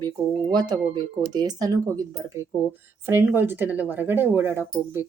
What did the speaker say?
ಹೂವು ತಗೋಬೇಕು, ದೇವಸ್ಥಾನಕ್ಕೆ ಹೋಗಿದ್ದು ಬರಬೇಕು, ಫ್ರೆಂಡ್ಗಳ ಜೊತೆನೆಲ್ಲ ಹೊರಗಡೆ ಓಡಾಡೋಕೆ ಹೋಗಬೇಕು.